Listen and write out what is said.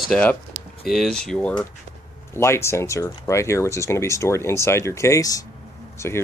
Step is your light sensor right here, which is going to be stored inside your case. So here's